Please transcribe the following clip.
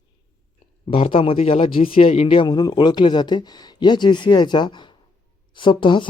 भारतामध्ये याला JCI India म्हणून ओळखले जाते. या JCIचा सप्ताह.